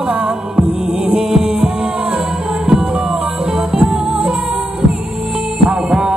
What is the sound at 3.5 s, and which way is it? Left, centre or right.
Music, right.